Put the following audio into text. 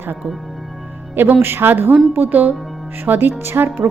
থাকো এবং সাধনপুত সদিচ্ছার।